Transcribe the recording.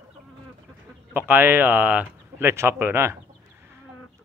Poj qaib lej chopper na.